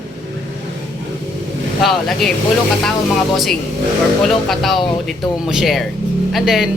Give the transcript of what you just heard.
Oh, lagi pulo ka tao, mga bossing, or pulo ka tao dito mo share. And then